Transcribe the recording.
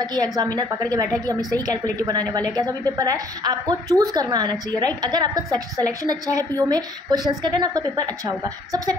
कि एग्जामिनर पकड़ के बैठा है कि हम इससे ही कैलकुलेटिव बनाने वाले हैं। कैसा भी पेपर है, आपको चूज़ करना आना चाहिए, राइट। अगर आपका सिलेक्शन अच्छा है पीओ में क्वेश्चंस का, then आपका पेपर अच्छा होगा। सबसे।